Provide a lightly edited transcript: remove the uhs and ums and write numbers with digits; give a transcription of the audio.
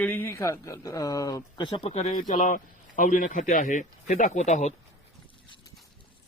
केळी ही कशा प्रकारे त्याला आवडीने खाते आहे हे दाखवत आहोत.